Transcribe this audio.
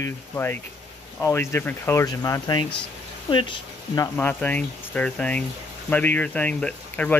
like all these different colors in my tanks, which not my thing, it's their thing, maybe your thing, but everybody.